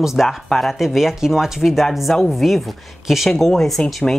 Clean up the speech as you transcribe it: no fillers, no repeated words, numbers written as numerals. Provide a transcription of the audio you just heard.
Dar para a TV aqui no Atividades ao Vivo, que chegou recentemente.